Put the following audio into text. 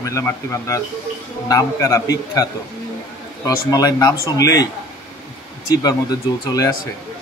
কুমিল্লা মাতৃভান্ডার নামকারা বিখ্যাত রসমালাই নাম শুনলেই জিহ্বার মধ্যে জল চলে আসে।